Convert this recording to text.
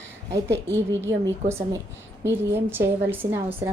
అయితే ఈ వీడియో మీకోసమే. మీరు ఏం చేయవలసిన అవసరం.